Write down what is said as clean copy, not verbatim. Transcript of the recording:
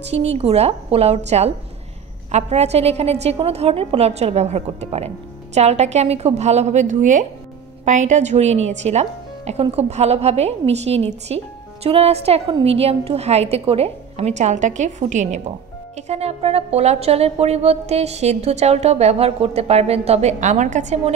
চিনি গুঁড়া পোলাওর চাল। আপনারা চাইলে এখানে যে কোনো ধরনের পোলাওর চাল ব্যবহার করতে পারেন। চালটাকে আমি খুব ভালোভাবে ধুয়ে পানিটা ঝরিয়ে নিয়েছিলাম। এখন খুব ভালোভাবে মিশিয়ে নিচ্ছি। চুলার আঁচটা এখন মিডিয়াম টু হাইতে করে আমি চালটাকে ফুটিয়ে নেব। এখানে আপনারা পোলাও চালের পরিবর্তে সেদ্ধ চালটাও ব্যবহার করতে পারবেন, তবে আমার কাছে মনে